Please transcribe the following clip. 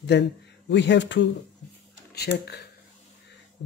Then we have to check.